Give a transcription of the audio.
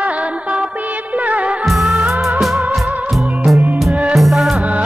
នក៏ពីស្នេហា មេត្តា។